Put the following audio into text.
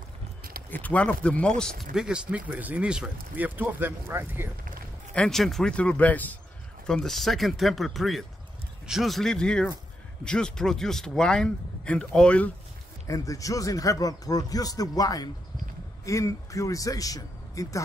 It's one of the most biggest mikvehs in Israel. We have two of them right here. Ancient ritual base from the Second Temple period. Jews lived here. Jews produced wine and oil, and the Jews in Hebron produced the wine in purization, in.